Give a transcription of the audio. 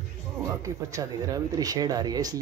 वाकई अच्छा दिख रहा है, अभी तेरी शेड आ रही है इसलिए।